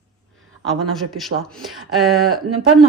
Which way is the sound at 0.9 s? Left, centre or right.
Centre.